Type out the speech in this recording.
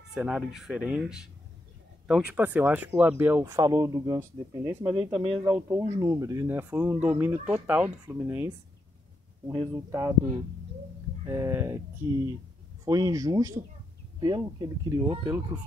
Cenário diferente. Então, tipo assim, eu acho que o Abel falou do Ganso Independência, mas ele também exaltou os números, né? Foi um domínio total do Fluminense, um resultado que foi injusto pelo que ele criou, pelo que o